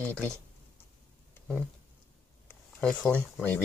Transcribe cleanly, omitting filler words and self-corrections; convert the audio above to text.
Hopefully, maybe.